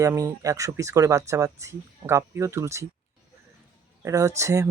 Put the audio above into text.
আমি 100 পিস করে বাচ্চা পাচ্ছি, গাপ্পিও তুলছি। এটা হচ্ছে।